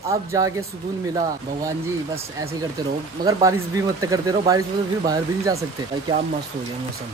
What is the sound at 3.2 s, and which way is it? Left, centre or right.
Speech, centre.